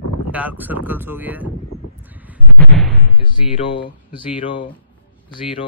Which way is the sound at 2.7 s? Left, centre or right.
Centre.